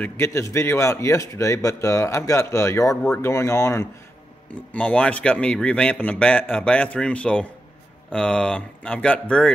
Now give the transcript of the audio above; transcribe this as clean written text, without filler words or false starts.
To get this video out yesterday, but I've got yard work going on, and my wife's got me revamping the bathroom, so I've got very